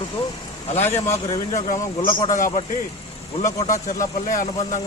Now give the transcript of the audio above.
అలాగే మాకు రెవెన్యూ గ్రామం గుల్లకోట కాబట్టి గుల్లకోట చెర్లపల్లె అనుబంధంగా.